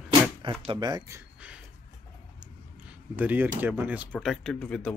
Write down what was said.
At the back, the rear cabin is protected with the